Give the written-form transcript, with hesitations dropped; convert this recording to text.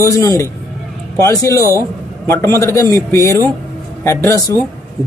రోజు నుండి పాలసీలో మొట్టమొదటిగా మీ పేరు, అడ్రస్సు.